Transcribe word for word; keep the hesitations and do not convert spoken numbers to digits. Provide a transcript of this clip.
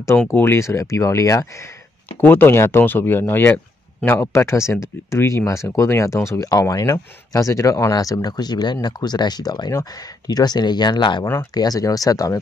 သုံးကိုးလေးဆိုတဲ့အပီပေါက်လေးကကိုးသုညသုံးဆိုပြီးတော့နောက်ရက်နောက်အပတ်ထွက်စင် three D မှာဆိုကိုးသုညသုံးဆိုပြီးအောင်ပါနေနော်။ဒါဆိုကျွန်တော် online ဆိုနှစ်ခုရှိပြီလဲနှစ်ခုစတိုက်ရှိသွားပါပြီနော်။ဒီ dress စင်လေးရမ်းလာရပေါ့နော်။ကဲအဲ့ဆိုကျွန်တော်ဆက်သွားမယ်။